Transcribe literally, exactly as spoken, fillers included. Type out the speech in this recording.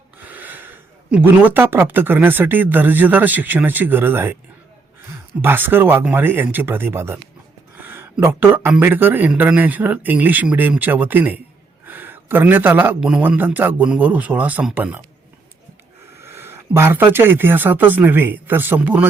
गुणवत्ता प्राप्त करण्यासाठी दर्जेदार शिक्षणाची गरज आहे, भास्कर वाघमारे यांचे प्रतिपादन. Doctor Ambedkar international English मीडियमच्या वतीने करण्यात आला गुणवंतांचा गुणगौरव सोहळा संपन्न. भारताच्या इतिहासातच नव्हे तर संपूर्ण.